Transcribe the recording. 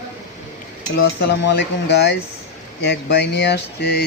Hello, আসসালামু আলাইকুম guys. এক ভাই নিয়ে আসছে।